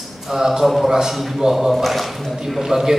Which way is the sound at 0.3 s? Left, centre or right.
Centre.